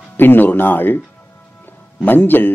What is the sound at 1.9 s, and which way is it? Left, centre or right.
Speech, left.